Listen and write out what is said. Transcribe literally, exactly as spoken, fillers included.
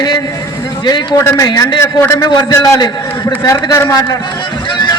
జై కూటమి, ఎన్డీఏ కూటమి వర్ధిల్లాలి. ఇప్పుడు శరత్ గారు మాట్లాడుతారు.